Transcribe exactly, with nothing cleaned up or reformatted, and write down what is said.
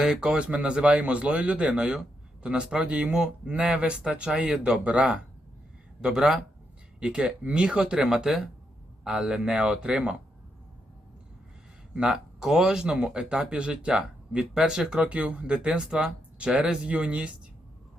Когось ми називаємо злою людиною, то насправді йому не вистачає добра. Добра, яке міг отримати, але не отримав. На кожному етапі життя, від перших кроків дитинства через юність.